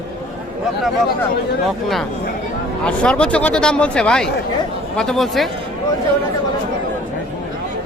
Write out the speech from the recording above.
বকনা। আর সর্বোচ্চ কত দাম বলছে ভাই? কত বলছে?